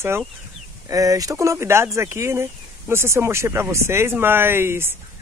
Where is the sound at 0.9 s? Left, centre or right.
Right.